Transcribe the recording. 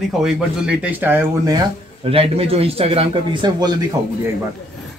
दिखाओ एक बार जो लेटेस्ट आया है वो नया रेड में जो इंस्टाग्राम का पीस है वो वाला दिखाओ गुड़िया एक बार।